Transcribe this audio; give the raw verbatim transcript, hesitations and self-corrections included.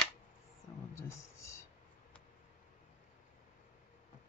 So we'll just